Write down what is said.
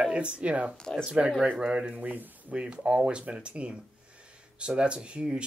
It's, you know, it's been a great road, and we've always been a team. So that's a huge